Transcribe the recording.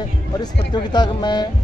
और इस प्रतियोगिता में।